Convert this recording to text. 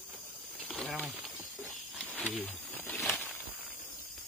Kameramen. Okey.